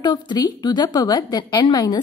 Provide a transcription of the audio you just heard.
Of 3 to the power then n minus.